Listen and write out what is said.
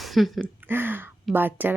বাচ্চারা।